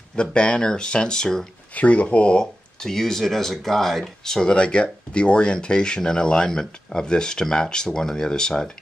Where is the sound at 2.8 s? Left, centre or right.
Centre.